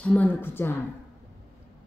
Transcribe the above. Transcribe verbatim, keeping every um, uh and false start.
잠언 구 장.